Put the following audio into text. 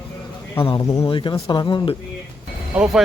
ആ നടന്നു പോകുന്ന നോക്കുന്ന സ്ഥലങ്ങളുണ്ട്. അപ്പോൾ.